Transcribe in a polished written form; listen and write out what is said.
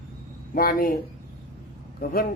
บาดนี้ก็เพิ่น